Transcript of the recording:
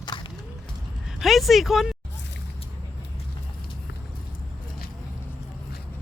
เฮ้ยสี่คน